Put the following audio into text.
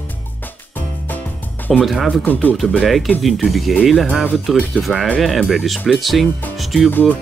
Om het havenkantoor te bereiken dient u de gehele haven terug te varen en bij de splitsing stuurboord.